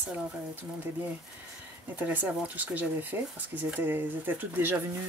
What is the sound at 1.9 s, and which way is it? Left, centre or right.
Speech, right.